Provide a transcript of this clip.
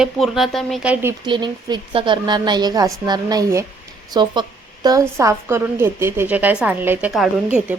पूर्ण तर मी काही डीप क्लिनिंग फ्रीजचा करणार नाही आहे, घासणार नाही आहे. सो फक्त साफ करून घेते, ते जे काय सांडलं आहे ते काढून घेते.